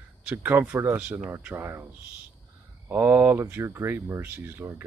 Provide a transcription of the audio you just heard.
to comfort us in our trials. All of your great mercies, Lord God.